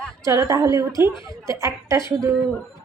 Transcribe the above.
চলো তাহলে উঠি। তো একটা শুধু।